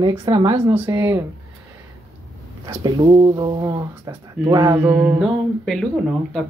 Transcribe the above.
Extra más, no sé. Estás peludo, estás tatuado. No, peludo no.